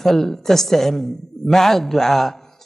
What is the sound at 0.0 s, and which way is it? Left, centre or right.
Speech, centre.